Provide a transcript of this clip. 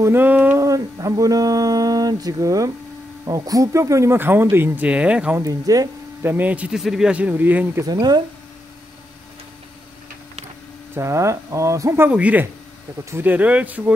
한 분은 지금 구뿅뿅님은 강원도 인제, 그 다음에 GT3B 하시는 우리 회원님께서는 자, 송파구 위례 두 대를 출고.